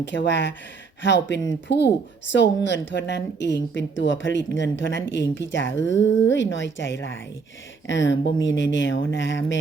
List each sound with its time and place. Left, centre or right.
0.0 s a woman's voice: left